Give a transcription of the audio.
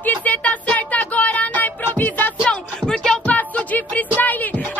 Que cê tá certo agora na improvisação, porque eu faço de freestyle.